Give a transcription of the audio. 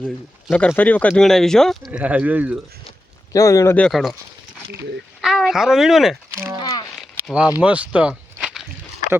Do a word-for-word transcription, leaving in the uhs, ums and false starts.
નકર ફરી વખત વીણાવી છો. હા, જોઈજો. કેવો વીણો દેખાડો. સારો વીણો ને? વાહ, મસ્ત. તો.